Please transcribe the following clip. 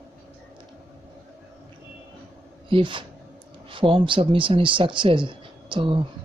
If form submission is success, તો.